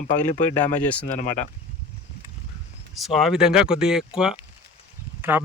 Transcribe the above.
పగిలిపోయి డ్యామేజ్ చేస్తుంది అనమాట. సో ఆ విధంగా కొద్దిగా ఎక్కువ.